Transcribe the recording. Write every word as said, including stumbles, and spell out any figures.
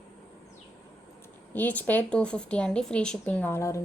Each pair two fifty అండి, free shipping all over.